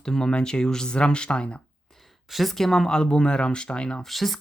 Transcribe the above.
W tym momencie już z Rammsteina. Wszystkie mam albumy Rammsteina, wszystkie.